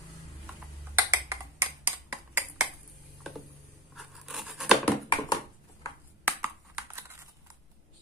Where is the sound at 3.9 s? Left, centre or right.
Centre.